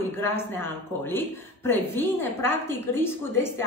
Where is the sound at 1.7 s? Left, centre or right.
Centre.